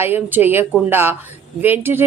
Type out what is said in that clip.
చేయకుండా వెంటనే.